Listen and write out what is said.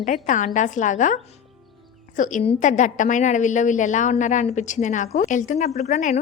ఉంటాయి తాండాస్ లాగా. సో ఇంత దట్టమైన అడవిలో వీళ్ళు ఎలా ఉన్నారో అనిపించింది నాకు. వెళ్తున్నప్పుడు కూడా నేను